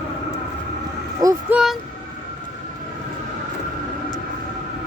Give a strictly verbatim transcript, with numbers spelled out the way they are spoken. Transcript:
Ufkun.